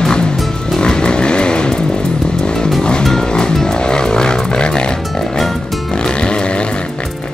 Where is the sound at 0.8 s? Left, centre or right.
Left.